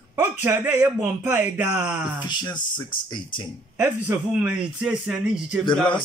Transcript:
Otwa dɛ yɛbɔ mpae daa. Ephesians 6:18. Efesofo nwoma ne ti 6 ne nkyekyɛm The last.